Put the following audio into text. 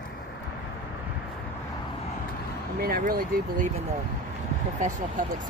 I mean, I really do believe in the professional public